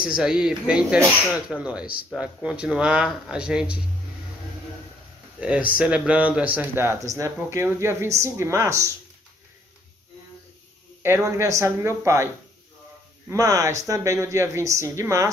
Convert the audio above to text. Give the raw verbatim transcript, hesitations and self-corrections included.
Aí bem interessante para nós, para continuar a gente é, celebrando essas datas, né? Porque no dia vinte e cinco de março era o aniversário do meu pai, mas também no dia vinte e cinco de março.